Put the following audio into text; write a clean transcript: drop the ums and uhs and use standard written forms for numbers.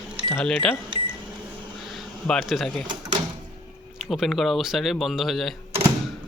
তাহলে এটা বাড়তে থাকে, ওপেন করা অবস্থায় বন্ধ হয়ে যায়।